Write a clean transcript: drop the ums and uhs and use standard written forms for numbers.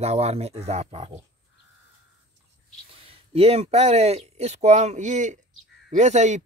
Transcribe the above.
पैदावार में इजाफा हो। ये एम्पायर है, इसको हम ये वैसा ही।